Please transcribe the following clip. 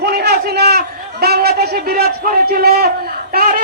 খুনি হাসিনা বাংলাদেশে বিরাজ করেছিল, তার।